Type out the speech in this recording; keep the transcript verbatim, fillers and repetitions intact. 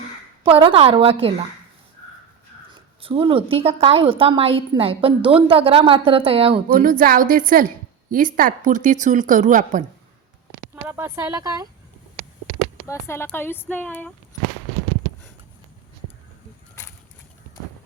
परत आरवा केला. चूल होती का काय होता माहीत नाही, पण दोन दगरा मात्र तयार होती. बोलू जाऊ दे चल, हीच तात्पुरती चूल करू आपण. मला बसायला काय, बसायला काहीच नाही आहे.